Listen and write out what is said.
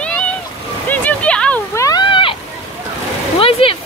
Did you get all wet? Was it